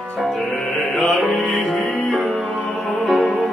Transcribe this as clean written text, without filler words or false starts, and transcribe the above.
出会い日よ。